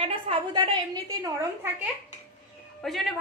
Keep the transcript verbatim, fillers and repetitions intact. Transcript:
কেন সাবুদানা এমনিতেই নরম থাকে, ওই জন্য।